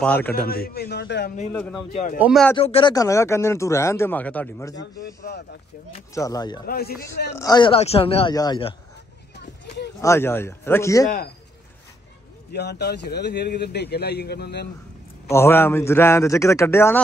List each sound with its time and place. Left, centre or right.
0.0 s speech: centre
0.5 s speech: left
1.5 s speech: centre
2.5 s speech: centre
5.0 s speech: left
5.9 s speech: centre
6.7 s speech: left
7.3 s speech: centre
10.0 s speech: centre
12.5 s speech: left
15.2 s speech: centre